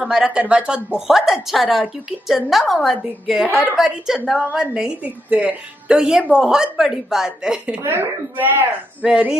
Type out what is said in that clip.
हमारा करवा चौथ बहुत अच्छा रहा क्योंकि चंदा मामा दिख गए। हर बारी चंदा मामा नहीं दिखते, तो ये बहुत बड़ी बात है। Very rare. Very.